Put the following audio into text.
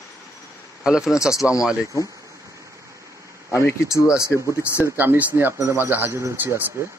Hello friends, আসসালামু আলাইকুম। আমি কিছু আজকে বুটিক্সের কামিজ নিয়ে আপনাদের মাঝে হাজির হয়েছি আজকে।